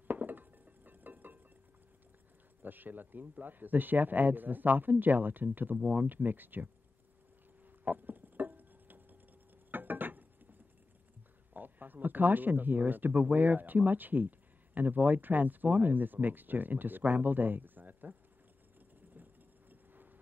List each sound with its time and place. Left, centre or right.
0.1 s music: right
2.6 s a man's voice: right
7.8 s music: right
9.7 s a sound: right
11.5 s speech: right
19.2 s vehicle: right
19.7 s a sound: right